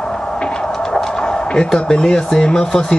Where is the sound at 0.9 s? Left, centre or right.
Centre.